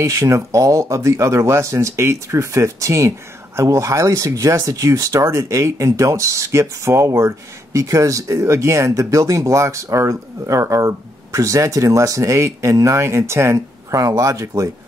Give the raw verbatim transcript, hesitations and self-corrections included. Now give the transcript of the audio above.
Of all of the other lessons, eight through fifteen. I will highly suggest that you start at eight and don't skip forward because, again, the building blocks are, are, are presented in lesson eight and nine and ten chronologically.